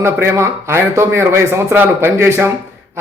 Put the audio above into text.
ప్రేమ. ఆయనతో మేము 20 సంవత్సరాలు పనిచేశాం.